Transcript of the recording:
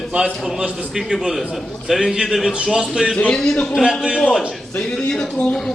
15 помножити, скільки буде це? Це він їде від 6 до Це він їде 3 ночі. Це він їде круглодобово.